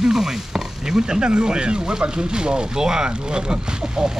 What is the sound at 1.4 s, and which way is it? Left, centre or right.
Speech, right.